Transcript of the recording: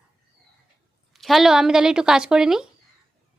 খেলো, আমি তাহলে একটু কাজ করে নিই।